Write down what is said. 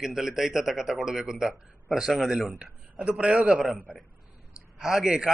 ತೈತ ತಕತ ಕೊಡಬೇಕು ಅಂತ ಪ್ರಸಂಗದಲ್ಲಿ ಉಂಟು. ಅದು ಪ್ರಯೋಗ ಪರಂಪರೆ. ಹಾಗೆ.